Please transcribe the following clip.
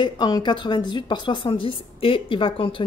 En 98 par 70 et il va contenir.